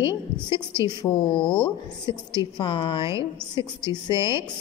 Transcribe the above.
64, 65, 66.